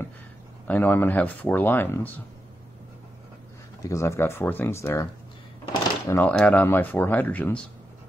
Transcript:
I know I'm going to have 4 lines because I've got 4 things there. And I'll add on my 4 hydrogens.